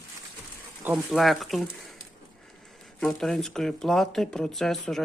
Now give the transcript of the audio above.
Комплекту материнської плати, процесора.